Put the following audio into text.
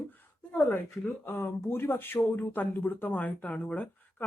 നിങ്ങളുടെ ലൈഫിൽ ഭൂരിപക്ഷവും ഒരു തല്ലുപിടുത്തമായിട്ടാണ് ഇവിടെ.